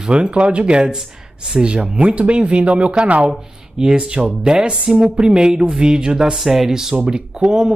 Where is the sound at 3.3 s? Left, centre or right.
Centre.